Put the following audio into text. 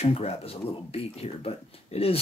Shrink wrap is a little beat here, but it is.